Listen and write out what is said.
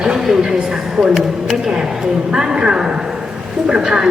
เพลงไทยสากลได้แก่เพลงบ้านเรา ผู้ประพันธ์